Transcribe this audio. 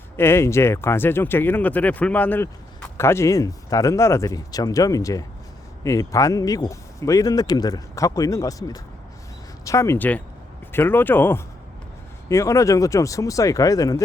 이제 관세 정책 이런 것들에 불만을 가진 다른 나라들이 점점 이제 이 반미국 뭐 이런 느낌들을 갖고 있는 것 같습니다. 참 이제 별로죠. 이 어느 정도 좀 스무스하게 가야 되는데.